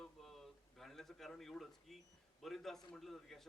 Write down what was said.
घालण्याचं कारण एवढंच की बरेचदा असं म्हटलं जातं की अशा.